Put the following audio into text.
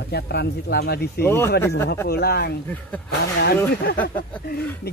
Transit lama di sini, oh. Dibawa pulang. Ini.